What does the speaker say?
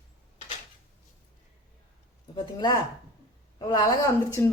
பார்த்தீங்களா, எவ்வளோ அழகாக வந்துருச்சுன்னு.